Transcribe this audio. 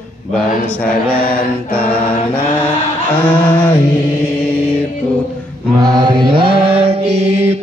Bangsa dan tanah airku, marilah kita.